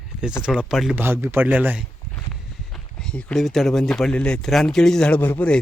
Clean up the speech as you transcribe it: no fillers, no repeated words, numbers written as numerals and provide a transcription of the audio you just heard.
त्याचा थोडा भाग बी पडलेला आहे. इकडे बी तटबंदी पडलेली आहेत. रानकेळीची झाडं भरपूर आहेत.